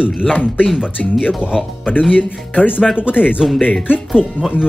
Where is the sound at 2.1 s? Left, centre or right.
Left.